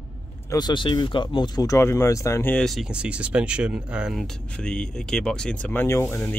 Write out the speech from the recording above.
You also see we've got multiple driving modes down here, so you can see suspension and for the gearbox into manual, and then the